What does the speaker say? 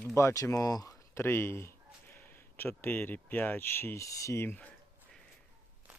Бачимо 3, 4, 5, 6, 7.